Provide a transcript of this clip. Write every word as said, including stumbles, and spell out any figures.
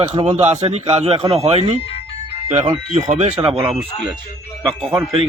এখনো পর্যন্ত আসেনি, কাজও এখনো হয়নি। তো এখন কি হবে সেটা বলা মুশকিল আছে, বা কখন ফেরি।